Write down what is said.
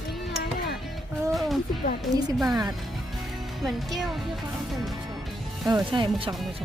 นี่น้ำอ่ะ เออ 20 บาทเอง 20 บาท เหมือนแก้วที่เขาเอาใส่หมึกช็อต เออ ใช่หมึกช็อตหมึกช็อต.